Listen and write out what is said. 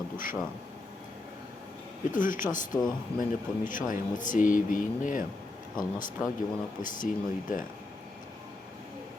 Душа. І дуже часто ми не помічаємо цієї війни, але насправді вона постійно йде.